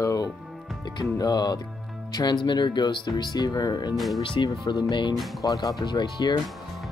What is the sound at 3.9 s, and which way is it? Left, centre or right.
Speech, centre.